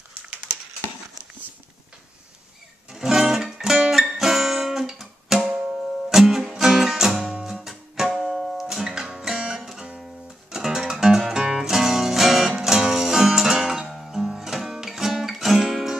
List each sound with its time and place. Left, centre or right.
2.9 s music: centre
5.5 s music: centre
6.0 s music: centre